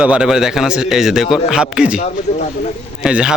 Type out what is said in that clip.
বারে বারে দেখানো আছে। এই যে দেখুন, হাফ কেজি, এই যে হাফ।